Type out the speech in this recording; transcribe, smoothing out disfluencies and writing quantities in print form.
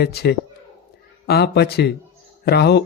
છે. આ પછી રાહુ.